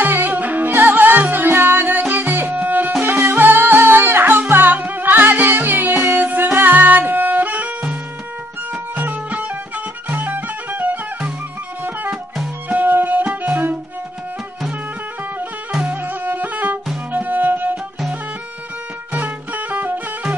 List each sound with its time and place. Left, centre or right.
0.0 s music: right
8.9 s music: right
12.6 s music: right
15.9 s music: right
19.1 s music: right